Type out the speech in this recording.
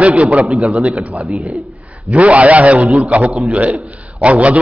के ऊपर अपनी गर्दनें कटवा दी है। जो आया है हुजूर का हुक्म जो है, और।